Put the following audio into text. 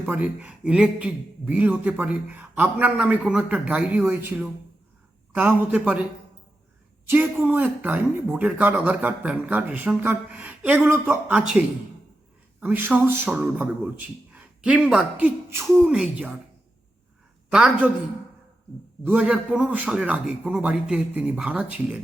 পারে, electric bill হতে পারে, আপনার নামে কোনো একটা ডায়েরি হয়েছিল তা হতে পারে, যে কোনো একটা, এমনি voter card, Aadhaar card, PAN card, ration card, এগুলো তো আছেই। আমি সহজ সরলভাবে বলছি। কিংবা কিচ্ছু নেই যার, তার যদি 2015 সালের আগে কোনো বাড়িতে তিনি ভাড়া ছিলেন।